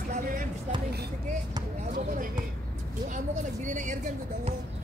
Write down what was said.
Islami yung butiki. Yung amo ko nagbili ng airgun ko daw.